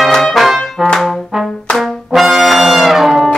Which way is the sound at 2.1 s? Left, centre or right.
Centre.